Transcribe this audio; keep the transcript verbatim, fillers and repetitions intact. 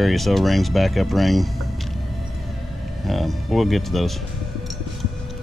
Various O-rings, backup ring. Um, we'll get to those.